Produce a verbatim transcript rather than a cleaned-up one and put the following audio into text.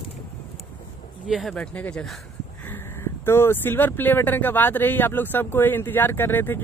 ये है बैठने का जगह। तो silver play button का बात रही, आप लोग सबको इंतजार कर रहे थे कि।